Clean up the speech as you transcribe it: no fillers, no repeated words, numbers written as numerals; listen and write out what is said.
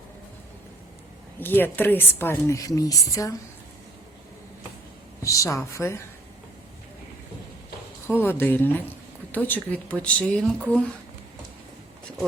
Є три спальних місця, шафи, холодильник, куточок відпочинку.